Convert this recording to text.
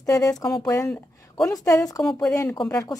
Ustedes cómo pueden comprar cosas.